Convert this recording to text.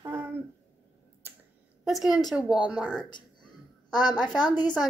Let's get into Walmart. I found these on